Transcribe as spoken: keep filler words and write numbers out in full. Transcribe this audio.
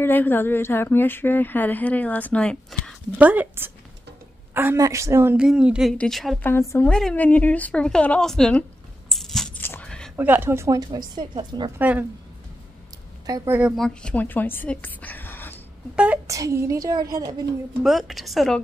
Today because I was really tired from yesterday. I had a headache last night. But I'm actually on venue duty to try to find some wedding venues for Michaela and Austin. We got till twenty twenty-six. That's when we're planning. February or March twenty twenty-six. But you need to already have that venue booked so don't